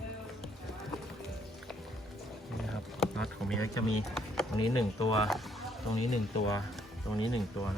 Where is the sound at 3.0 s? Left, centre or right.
Centre.